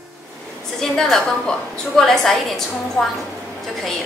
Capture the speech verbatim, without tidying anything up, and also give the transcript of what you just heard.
时间到了，关火，出锅来撒一点葱花就可以了。